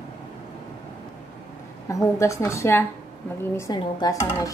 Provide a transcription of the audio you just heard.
Nahugas na siya. Malinis na, nahugasan na.